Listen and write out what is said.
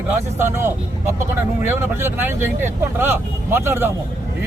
రాసిస్తాను తప్పకుండా. నువ్వు ఏమైనా ప్రజలకు న్యాయం చేయంటే ఎత్తుకొని రా, మాట్లాడదాము.